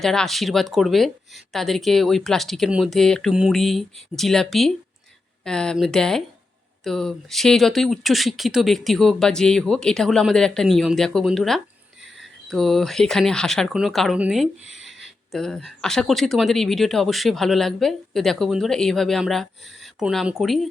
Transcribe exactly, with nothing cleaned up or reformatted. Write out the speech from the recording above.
যারা আশীর্বাদ করবে তাদেরকে ওই প্লাস্টিকের মধ্যে একটু মুড়ি, জিলাপি দেয়। তো সে যতই উচ্চশিক্ষিত ব্যক্তি হোক বা যেই হোক, এটা হলো আমাদের একটা নিয়ম। দেখো বন্ধুরা, তো এখানে হাসার কোনো কারণ নেই। তো আশা করছি তোমাদের এই ভিডিওটা অবশ্যই ভালো লাগবে। তো দেখো বন্ধুরা, এইভাবে আমরা প্রণাম করি।